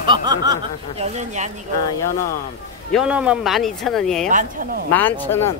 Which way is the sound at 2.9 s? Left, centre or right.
Centre.